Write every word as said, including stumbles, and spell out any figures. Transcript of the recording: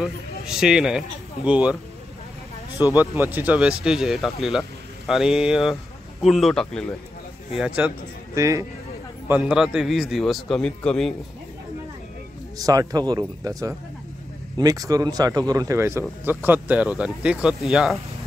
शेण आहे, गोवर, सोबत मच्छीचा वेस्टेज आहे टाकलेला आणि अ, कुंडो टाकलेलो आहे. याच्यात ते पंधरा ते वीस दिवस कमीत कमी साठं करून, त्याचं मिक्स करून साठं करून ठेवायचं, तर खत तयार होतं आणि ते खत या.